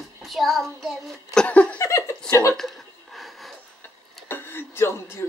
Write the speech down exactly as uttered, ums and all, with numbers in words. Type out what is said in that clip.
Cam demek. Salak. Cam diyor.